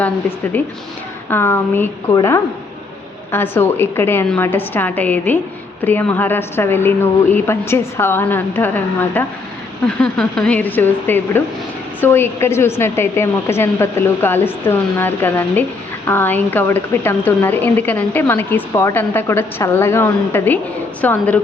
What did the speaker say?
అనిపిస్తుంది మీకు కూడా. సో ఇక్కడే అనమాట స్టార్ట్ అయ్యేది. ప్రియ మహారాష్ట్ర వెళ్ళి నువ్వు ఈ పని చేసావా అని అంటారనమాట మీరు చూస్తే ఇప్పుడు. సో ఇక్కడ చూసినట్టయితే మొక్కజొన్న పత్తులు కాలుస్తూ ఉన్నారు కదండి. ఇంకా ఉడకపెట్టి అమ్ముతున్నారు. ఎందుకనంటే మనకి స్పాట్ అంతా కూడా చల్లగా ఉంటుంది. సో అందరూ.